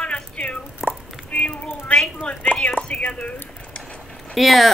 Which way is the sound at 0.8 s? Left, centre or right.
Centre.